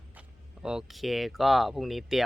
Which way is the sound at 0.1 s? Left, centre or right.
Centre.